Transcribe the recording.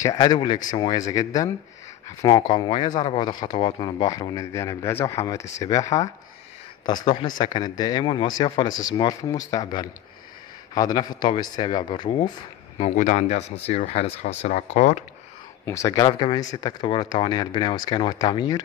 شقة دوبلكس مميزة جدا في موقع مميز على بعد خطوات من البحر ونادي ديانا بلازا وحمامات السباحة، تصلح للسكن الدائم والمصيف والاستثمار في المستقبل. عندنا في الطابق السابع بال roof، موجود عندي أسانسير وحارس خاص للعقار، ومسجلة في جمعية 6 أكتوبر التعاونية للبناء والإسكان والتعمير.